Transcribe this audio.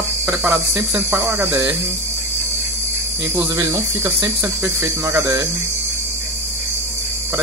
Preparado 100% para o HDR. Inclusive ele não fica 100% perfeito no HDR.